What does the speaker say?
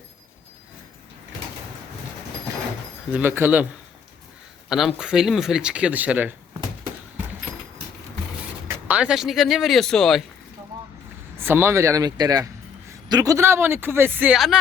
Hadi bakalım. Anam küfeli müfeli çıkıyor dışarı. Anne sen şimdi ne veriyorsun? Saman. Saman veriyor annem. Durgut'un abi onun küfesi. Ana.